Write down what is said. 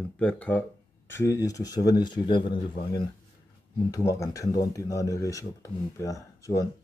Pek kha 3:7:11 ani wangin hmun thumah kan then dawn tihna a ni, ratio pathum an pe a chuan.